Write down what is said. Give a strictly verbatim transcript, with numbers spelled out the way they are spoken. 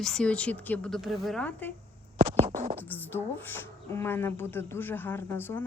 Всі очітки буду прибирати. І тут вздовж у мене буде дуже гарна зона.